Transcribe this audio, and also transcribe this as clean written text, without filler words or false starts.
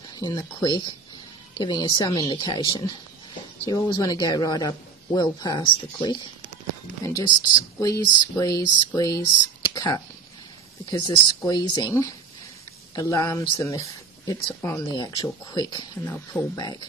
In the quick, giving you some indication. So you always want to go right up well past the quick and just squeeze, squeeze, squeeze, cut, because the squeezing alarms them if it's on the actual quick and they'll pull back.